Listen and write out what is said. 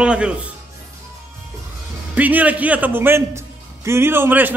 Коронавирус. Пини ракията момент, пиони да умреш.